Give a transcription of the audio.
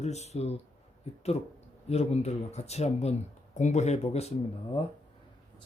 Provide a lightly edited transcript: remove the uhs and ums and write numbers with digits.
수 있도록 여러분들과 같이 한번 공부해 보겠습니다.